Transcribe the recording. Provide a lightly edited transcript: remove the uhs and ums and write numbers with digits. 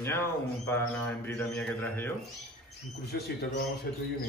Una hembrita mía que traje yo. Un crucecito que vamos a hacer tú y yo.